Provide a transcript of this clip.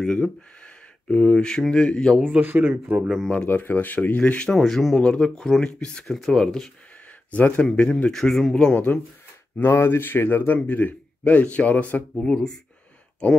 Dedim. Şimdi Yavuz'da şöyle bir problem vardı arkadaşlar. İyileşti ama jumbolarda kronik bir sıkıntı vardır. Zaten benim de çözüm bulamadığım nadir şeylerden biri. Belki arasak buluruz. Ama